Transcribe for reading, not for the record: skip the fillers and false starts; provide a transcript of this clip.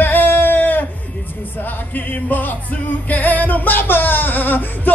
いつ先もつけのまま。